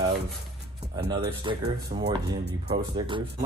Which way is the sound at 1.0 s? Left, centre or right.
Right.